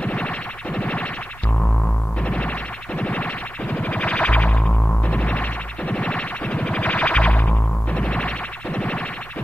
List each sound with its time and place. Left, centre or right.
0.0 s music: left
2.2 s music: left